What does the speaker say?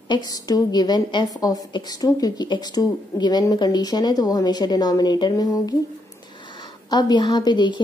x2 given f of x2, क्योंकि x2 given में condition है तो वो हमेशा डिनोमिनेटर में होगी। अब यहाँ पे देखिए।